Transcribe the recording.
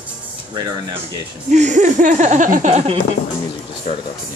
Radar and navigation. My music just started up again.